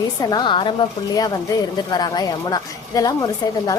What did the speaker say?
ரீசனாக ஆரம்ப புள்ளியாக வந்து இருந்துட்டு வராங்க யமுனா. இதெல்லாம் ஒரு சைடு இருந்தாலும்.